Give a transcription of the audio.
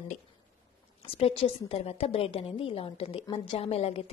Spread చేసిన తర్వాత bread అనేది ఇలా ఉంటుంది. మన జామ్ ఎలాగైతే